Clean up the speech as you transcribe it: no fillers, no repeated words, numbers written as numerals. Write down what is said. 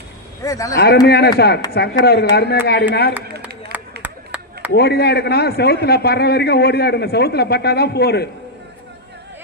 அருமையான ஷாட். சங்கர் அவர்கள் அருமையாக ஆடினார். ஓடிதான் எடுக்கணும். செவுத்துல படுற வரைக்கும் ஓடிதான் எடுக்கணும். செவுத்துல பட்டாதான் ஃபோரு.